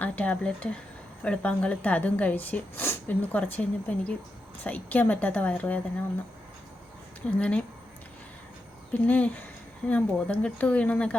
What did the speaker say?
ആ ടാബ്ലറ്റ് വെളുപ്പാങ്കാലത്ത് അതും കഴിച്ച് പിന്നെ കുറച്ച് കഴിഞ്ഞപ്പോൾ എനിക്ക് സഹിക്കാൻ പറ്റാത്ത വയറുവേദന വന്നു. അങ്ങനെ പിന്നെ ഞാൻ ബോധം കെട്ട് വീണെന്നൊക്കെ.